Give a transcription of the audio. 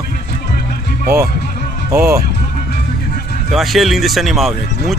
Ó, ó. Eu achei lindo esse animal, gente. Muito.